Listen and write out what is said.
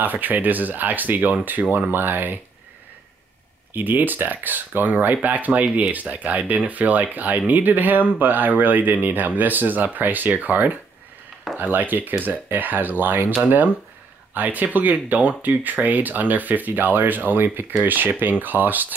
Not for trade, this is actually going to one of my EDH decks. Going right back to my EDH deck. I didn't feel like I needed him, but I really did need him. This is a pricier card. I like it because it has lines on them. I typically don't do trades under $50 only because shipping costs.